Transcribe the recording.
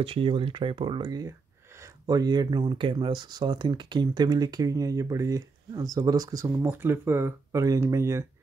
अच्छी ये वाली ट्राइपॉड लगी है। और ये ड्रोन कैमरा, साथ इनकी कीमतें भी लिखी हुई हैं। ये बड़ी ज़बरदस्त किस्म की मुख्तलिफ रेंज में ये।